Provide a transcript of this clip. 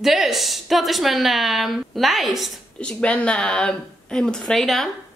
Dus, dat is mijn lijst. Dus ik ben helemaal tevreden.